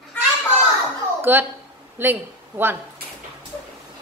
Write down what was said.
Apple. Good. Linh, one.